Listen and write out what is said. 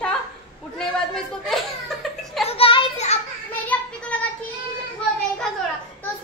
उठने के बाद में इसको तो गाइस, अब मेरी अप्पी को लगा कि वो देखा थोड़ा तो।